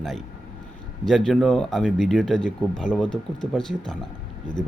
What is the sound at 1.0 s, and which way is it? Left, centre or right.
Speech, centre.